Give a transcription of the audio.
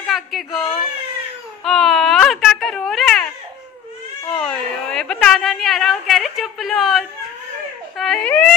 काके को। काका रो रहा है। ओए ओए, बताना नहीं आ रहा, वो कह रहे चुप लो।